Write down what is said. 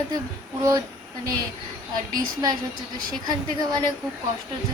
পুরো মানে ডিসম্যাচ হচ্ছে, তো সেখান থেকে মানে খুব কষ্ট হচ্ছে।